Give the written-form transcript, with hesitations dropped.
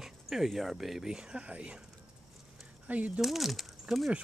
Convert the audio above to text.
There you are, baby. Hi. How you doing? Come here.